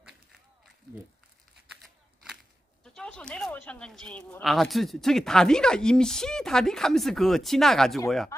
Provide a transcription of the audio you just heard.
예. 저쪽에서 내려오셨는지 모르겠어요. 아, 저기 다리가 임시 다리 가면서 그 지나가지고요.